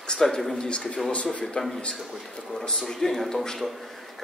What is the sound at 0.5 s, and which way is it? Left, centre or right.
A man's voice, centre.